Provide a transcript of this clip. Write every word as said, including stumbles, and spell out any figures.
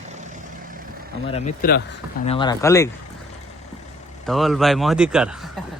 અમારા મિત્ર અને અમારા કલીગ ધવલભાઈ મોહદીકર.